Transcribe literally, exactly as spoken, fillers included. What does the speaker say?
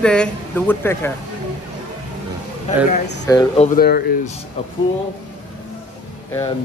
There, the woodpecker. Hi And, guys. And over there is a pool and.